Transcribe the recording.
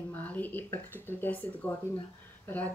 Mali, ipak 40 godina radi.